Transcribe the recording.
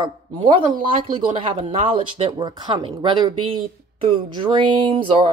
More than likely going to have a knowledge that we're coming, whether it be through dreams or